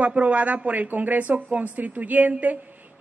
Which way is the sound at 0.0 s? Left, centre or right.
Right.